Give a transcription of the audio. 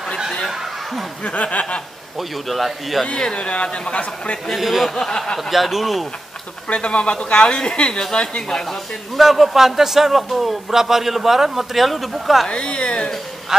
Split dia. Oh iya udah latihan. Iya, udah latihan makan split dia dulu. Kerja dulu. Split sama batu kali nih biasanya ngeragotin. Enggak, gua pantesan waktu berapa hari lebaran material lu udah buka. Iya.